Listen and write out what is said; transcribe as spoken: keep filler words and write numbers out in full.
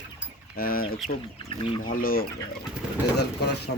খুব ভালো রেজাল্ট করা সম্ভব।